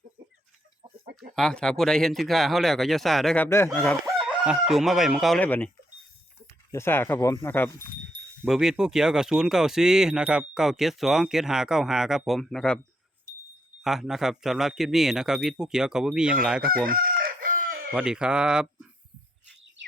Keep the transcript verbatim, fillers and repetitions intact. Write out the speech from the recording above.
อ่ะถ้าผู้ใดเห็นสินค้าเฮาแล้วก็อย่าซ่าเด้อครับเด้อนะครับอ่ะจูงมาไว้หมองเก่าเลยบัดนี้ อย่าซ่าครับผมนะครับ เบอร์วีดผู้เขียวกับศูนย์เก้าสี่นะครับเก้าเจ็ดสองเจ็ดห้าเก้าห้าครับผมนะครับ อ่ะนะครับสำหรับคลิปนี้นะครับวิทย์ผู้เขียวกับว่ามีอย่างหลายครับผม สวัสดีครับ